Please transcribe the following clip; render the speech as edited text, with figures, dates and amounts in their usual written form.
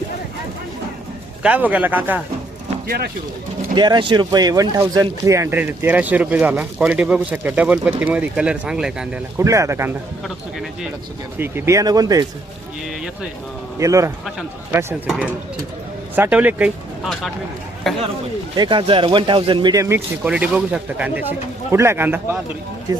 काय बघायला काका? 1300 रुपये. 1300 रुपये, 1300, 1300 रुपये झाला. क्वालिटी बघू शकता, डबल पत्तीमध्ये कलर चांगला आहे कांद्याला. कुठला आहे आता कांदा? खडक सुकेण्याचे. ठीक आहे. बियाणं कोणतं यायचं? याचं आहे. येलोरा. प्रशांत. प्रशांतचं बियाणं, ठीक. साठवले का काही? हा, 60 1000 रुपये. 1000, 1000. मीडियम मिक्स आहे. क्वालिटी बघू शकता कांद्याची. कुठला आहे कांदा?